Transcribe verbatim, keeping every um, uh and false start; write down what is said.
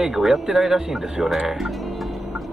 営業やってないらしいんですよね。